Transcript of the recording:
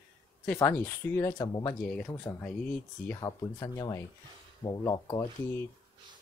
即係反而書咧就冇乜嘢嘅，通常係呢啲紙盒本身因為冇落過一啲。